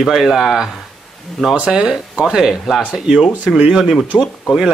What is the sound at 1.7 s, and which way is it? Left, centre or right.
Speech, centre.